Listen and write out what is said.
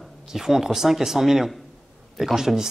qui font entre 5 et 100 millions. Et quand je te dis